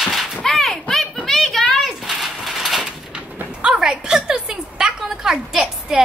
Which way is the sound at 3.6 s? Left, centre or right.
Centre.